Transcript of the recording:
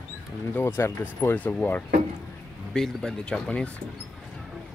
And those are the spoils of war, built by the Japanese.